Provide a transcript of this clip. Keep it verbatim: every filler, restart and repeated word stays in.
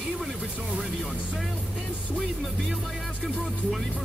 Even if it's already on sale, and sweeten the deal by asking for a twenty percent.